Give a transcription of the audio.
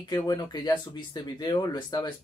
Qué bueno que ya subiste video, lo estaba esperando.